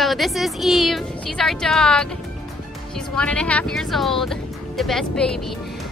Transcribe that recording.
So this is Eve. She's our dog. She's 1.5 years old, the best baby.